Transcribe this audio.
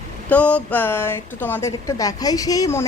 তো একটু তোমাদের একটু দেখাই, সেই মনে।